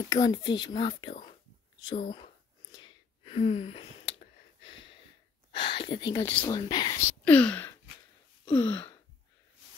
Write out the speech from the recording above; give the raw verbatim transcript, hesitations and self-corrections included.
Gun to finish him off though. So, hmm. I think I'll just let him pass.